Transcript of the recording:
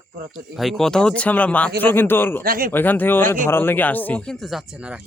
ভাই, কথা হচ্ছে আমরা মাত্র কিন্তু ওইখান থেকে ওরে ধরার লেগে আসছি। ও কিন্তু যাচ্ছে না। রাকিব।